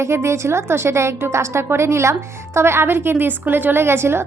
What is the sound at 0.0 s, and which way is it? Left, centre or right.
A woman's voice, right.